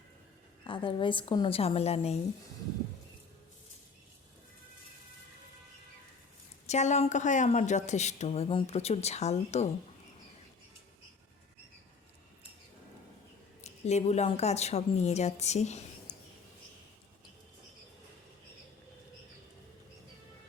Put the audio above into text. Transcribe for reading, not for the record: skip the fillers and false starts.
Otherwise কোনো ঝামেলা নেই। যা লঙ্কা হয় আমার যথেষ্ট, এবং প্রচুর ঝাল তো। লেবু লঙ্কা আজ সব নিয়ে যাচ্ছি।